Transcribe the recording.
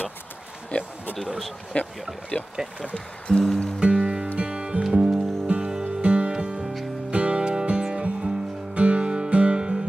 Yeah. We'll do those. Yeah. Deal. Okay, cool.